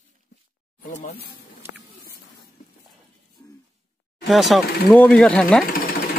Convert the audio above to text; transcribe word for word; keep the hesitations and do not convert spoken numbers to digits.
অলপমান। এয়া চাওক, ন বিঘা ধান না?